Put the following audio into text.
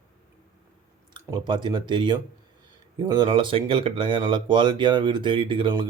உங்களுக்கு பார்த்தீங்கன்னா தெரியும். இது வந்து நல்லா செங்கல் கட்டுறாங்க. நல்லா குவாலிட்டியான வீடு தேடிட்டு இருக்கிறவங்களுக்கு.